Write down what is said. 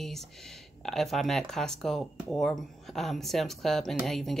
If I'm at Costco or Sam's Club, and I even